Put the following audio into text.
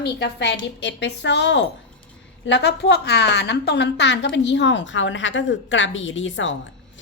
มีกาแฟดริปเอสเปรสโซ่ แล้วก็พวกน้ำตาลก็เป็นยี่ห้อของเขานะคะ ก็คือกระบี่รีสอร์ท